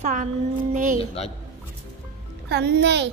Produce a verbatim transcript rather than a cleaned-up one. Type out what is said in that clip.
Van nee. Van nee.